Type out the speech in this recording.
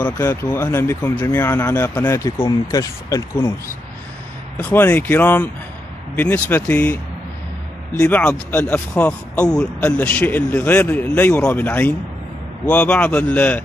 وبركاته. أهلا بكم جميعا على قناتكم كشف الكنوز. إخواني الكرام، بالنسبة لبعض الأفخاخ أو الشيء اللي غير لا يرى بالعين، وبعض.